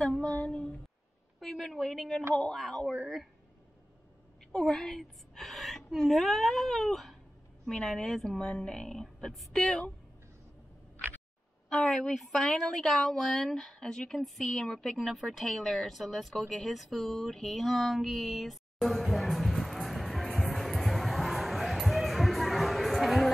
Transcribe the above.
Some money. We've been waiting a whole hour. All right. No. I mean, it is a Monday, but still. All right, we finally got one, as you can see, and we're picking up for Taylor. So let's go get his food. He hungry.